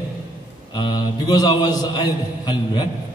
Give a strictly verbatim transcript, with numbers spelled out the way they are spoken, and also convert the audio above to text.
Uh, because I was, I, hallelujah.